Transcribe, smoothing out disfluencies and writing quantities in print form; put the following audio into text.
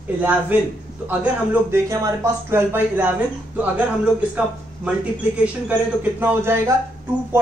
11। तो अगर हम लोग देखें हमारे पास 12 बाई 11, तो अगर हम लोग इसका मल्टीप्लिकेशन करें तो कितना हो जाएगा? 2.